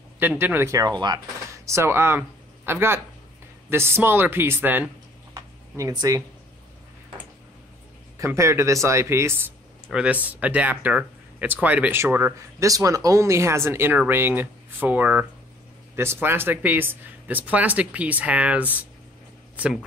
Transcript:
Didn't really care a whole lot. So I've got this smaller piece then. You can see, compared to this eyepiece, or this adapter, it's quite a bit shorter. This one only has an inner ring for this plastic piece. This plastic piece has some